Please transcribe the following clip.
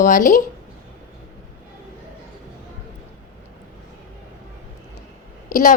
ఇలా.